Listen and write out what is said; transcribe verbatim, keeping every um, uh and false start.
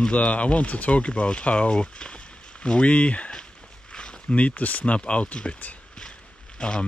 And uh, I want to talk about how we need to snap out of it. Um,